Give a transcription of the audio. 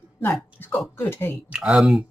No, it's got good heat.